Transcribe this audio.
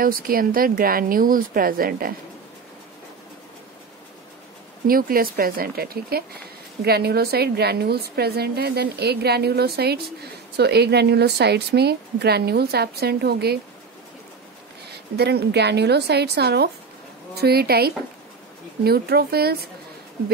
उसके अंदर granules present है, न्यूक्लियस प्रेजेंट है, ठीक है। Granulocyte granules present है। Then agranulocytes, so agranulocytes में ग्रैन्यूल्स एब्सेंट हो गए। Then granulocytes are of three type, neutrophils,